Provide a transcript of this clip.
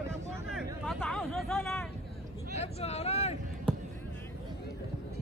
38 ở giữa sân này. Em vào đây.